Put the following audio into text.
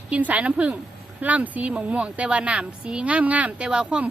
กินสายน้ำผึ้งล่ำสีม่วงๆแต่ว่าน้ำสีงามๆแต่ว่าความ